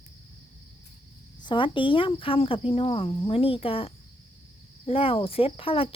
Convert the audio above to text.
สวัสดียามค่ำค่ะพี่น้องมื้อนี้ก็ แล้วเสร็จภาร